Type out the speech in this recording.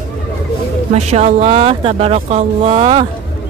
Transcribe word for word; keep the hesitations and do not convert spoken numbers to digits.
Masya Allah, tabarakallah.